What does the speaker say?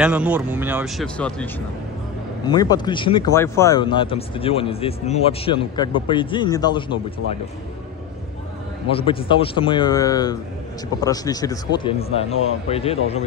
Реально норм, у меня вообще все отлично. Мы подключены к Wi-Fi на этом стадионе. Здесь, ну вообще, ну как бы по идее не должно быть лагов. Может быть, из-за того, что мы типа прошли через вход, я не знаю, но по идее должно быть.